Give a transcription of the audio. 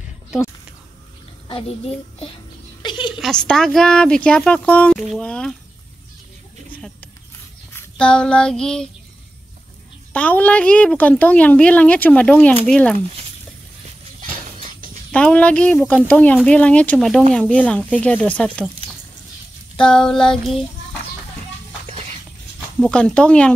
Tong. Adidin. Astaga, biking apa kong? Dua, satu. Tahu lagi. Tahu lagi, bukan tong yang bilang ya, cuma dong yang bilang. Tahu lagi, bukan tong yang bilang ya, cuma dong yang bilang. Tiga, dua, satu. Tahu lagi. Bukan tong yang